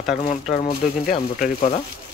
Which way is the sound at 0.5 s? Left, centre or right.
Left.